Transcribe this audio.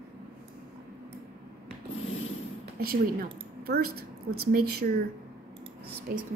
Actually, wait, no. First, let's make sure space.